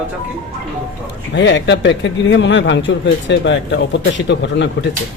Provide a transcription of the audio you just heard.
কালচারকে তুলে ধরতে হবে। ভাইয়া, একটা প্রেক্ষাগৃহে মনে হয় ভাঙচুর হয়েছে বা একটা অপ্রত্যাশিত ঘটনা ঘটেছে।